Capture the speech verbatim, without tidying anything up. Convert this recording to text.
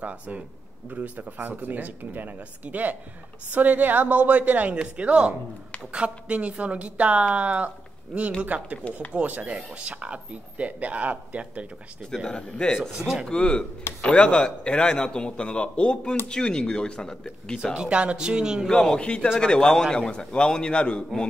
かそういうブルースとかファンクミュージックみたいなのが好きで、それであんま覚えてないんですけど、こう勝手にそのギターに向かってこう歩行者でこうシャーって行ってビャーってやったりとかしてて。してたらで、そうすごく親が偉いなと思ったのが、オープンチューニングで置いてたんだって、ギターを。そう、ギターのチューニングをがもう弾いただけで和音に、あ、ごめんなさい、和音になるも